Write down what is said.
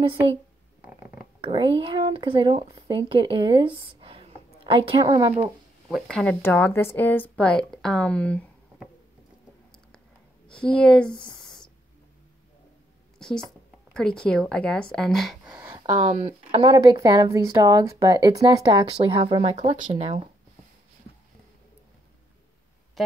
To say greyhound because I don't think it is. I can't remember what kind of dog this is, but he's pretty cute, I guess. And I'm not a big fan of these dogs, but it's nice to actually have one in my collection now.